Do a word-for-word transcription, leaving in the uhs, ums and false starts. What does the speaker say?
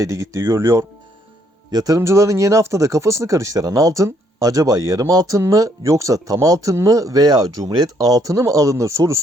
Gittiği görülüyor. Yatırımcıların yeni haftada kafasını karıştıran altın, acaba yarım altın mı yoksa tam altın mı veya Cumhuriyet altını mı alınır sorusu.